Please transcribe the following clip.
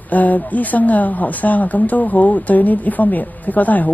醫生啊、學生啊，咁都好對呢方面，佢覺得係好。